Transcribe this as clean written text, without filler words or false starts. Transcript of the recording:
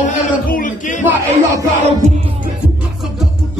My AR got a ruler, spit two blocks of double.